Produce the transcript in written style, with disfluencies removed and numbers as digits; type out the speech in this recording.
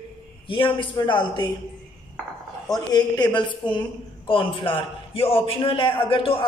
ये हम इसमें डालते हैं और 1 table spoon cornflour. ये ऑप्शनल है, अगर तो।